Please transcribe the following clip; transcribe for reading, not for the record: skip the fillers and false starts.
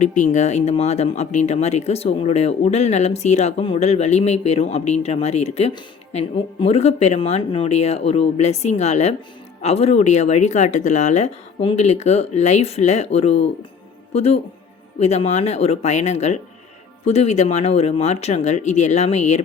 முடிப்பீங்க இந்த மாதம் அப்படின்ற மாதிரி இருக்குது. ஸோ உங்களுடைய உடல் நலம் சீராகும், உடல் வலிமை பெறும் அப்படின்ற மாதிரி இருக்குது. அண்ட் முருகப்பெருமானுடைய ஒரு பிளெஸ்ஸிங்கால், அவருடைய வழிகாட்டுதலால் உங்களுக்கு லைஃப்பில் ஒரு புது விதமான ஒரு பயணங்கள், புது விதமான ஒரு மாற்றங்கள் இது எல்லாமே.